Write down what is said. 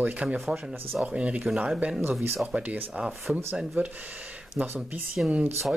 Ich kann mir vorstellen, dass es auch in den Regionalbänden, so wie es auch bei DSA 5 sein wird, noch so ein bisschen Zeug